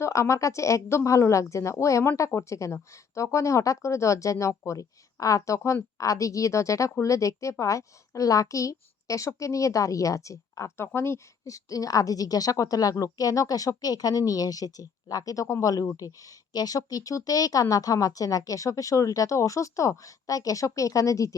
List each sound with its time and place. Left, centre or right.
0.0 s speech: left
10.8 s speech: left
11.4 s a woman's voice: left